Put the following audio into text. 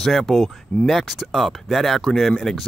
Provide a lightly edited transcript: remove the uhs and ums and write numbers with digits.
Example, NextUp, that acronym and